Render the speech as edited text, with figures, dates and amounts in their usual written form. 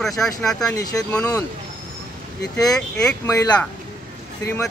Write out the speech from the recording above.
प्रशासनाचा निषेध म्हणून इथे एक महिला श्रीमती.